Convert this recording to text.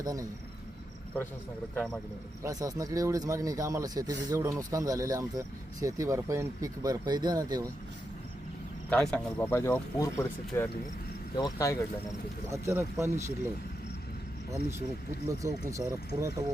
नाही. प्रशासनाकडे काय मागणी आहे? प्रशासनाकडे एवढीच मागणी की आम्हाला शेतीचं जेवढं नुकसान झालेलं आहे आमचं शेती भरपाई आणि पीक भरपाई देण्यात यावं. काय सांगाल बाबा, जेव्हा पूर परिस्थिती आली तेव्हा काय घडलं नेमकं इकडे? अचानक पाणी शिरलं. पाणी शिरून कुदलं चौकून सारा पुराठा.